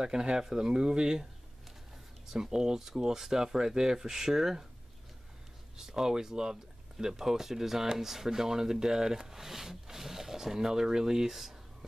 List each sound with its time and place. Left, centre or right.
0.0 s speech: centre
2.3 s speech: centre
5.8 s speech: centre